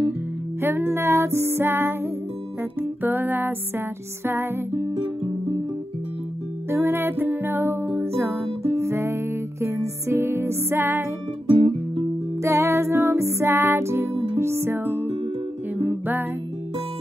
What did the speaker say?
Heaven outside that they both are satisfied. Illuminate the nose on the vacancy side. There's no beside you and your soul in bite.